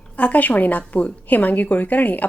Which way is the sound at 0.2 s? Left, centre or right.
Left.